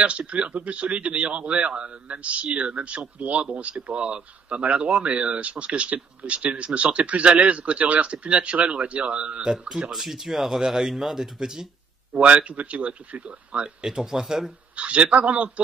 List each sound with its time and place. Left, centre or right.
0.0 s speech: right
9.9 s speech: centre
12.1 s speech: right
13.8 s speech: centre
14.8 s speech: right